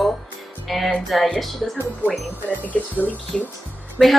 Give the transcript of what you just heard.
And yes, she does have a boy name, but I think it's really cute. My